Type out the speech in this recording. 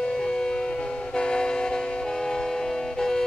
(no speech)